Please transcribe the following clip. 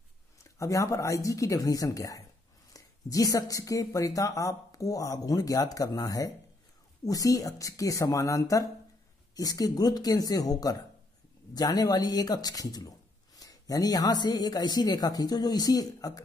अब यहां पर IG की डेफिनेशन क्या है? जिस अक्ष के परितः आपको आघूर्ण ज्ञात करना है उसी अक्ष के समानांतर इसके गुरुत्व केंद्र से होकर जाने वाली एक अक्ष खींच लो, यानी यहां से एक ऐसी रेखा खींचो जो इसी